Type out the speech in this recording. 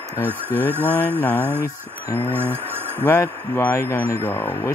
That's good one, nice. And left, right, gonna go.